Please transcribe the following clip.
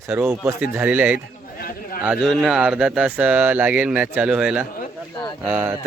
सर्व उपस्थित झालेले आहेत. अजून अर्धा तास लागेल मॅच चालू व्हायला.